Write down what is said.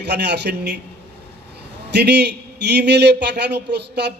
এখানে আসেননি। তিনি ইমেলে পাঠানো প্রস্তাব।